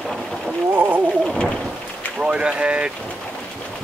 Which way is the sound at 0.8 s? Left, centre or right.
Right.